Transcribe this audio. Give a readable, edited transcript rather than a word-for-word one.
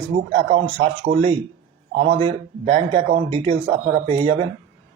Facebook account search করলেই আমাদের bank account details আপনারা পেয়ে যাবেন।